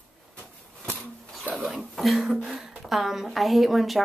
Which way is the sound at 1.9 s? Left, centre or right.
Centre.